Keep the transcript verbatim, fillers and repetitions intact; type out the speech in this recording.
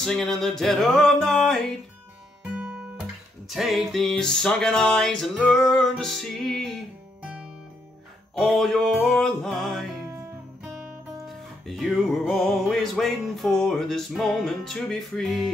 Singing in the dead of night. Take these sunken eyes and learn to see. All your life, you were always waiting for this moment to be free.